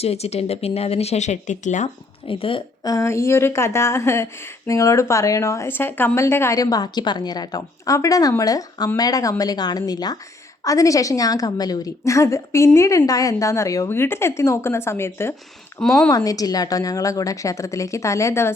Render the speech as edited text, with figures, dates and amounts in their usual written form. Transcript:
വെച്ചിട്ടുണ്ട്. പിന്നെ അതിന് ശേഷം ഇട്ടിട്ടില്ല. ഇത് ഈ ഒരു കഥ നിങ്ങളോട് പറയണോ? പക്ഷേ കമ്മലിന്റെ കാര്യം ബാക്കി പറഞ്ഞുതരാം കേട്ടോ. അവിടെ നമ്മൾ അമ്മയുടെ കമ്മൽ കാണുന്നില്ല. അതിനുശേഷം ഞാൻ കമ്മലൂരി. അത് പിന്നീടുണ്ടായ എന്താണെന്നറിയോ, വീട്ടിലെത്തി നോക്കുന്ന സമയത്ത് മോൻ വന്നിട്ടില്ല കേട്ടോ ഞങ്ങളെ കൂടെ ക്ഷേത്രത്തിലേക്ക്. തലേ ദിവസം.